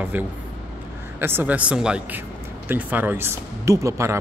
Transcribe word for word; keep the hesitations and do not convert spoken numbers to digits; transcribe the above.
Essa versão Like tem faróis dupla parabólica.